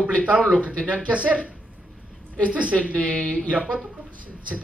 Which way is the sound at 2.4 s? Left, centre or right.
Right.